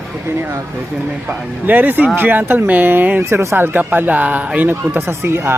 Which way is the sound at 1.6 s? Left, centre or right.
Right.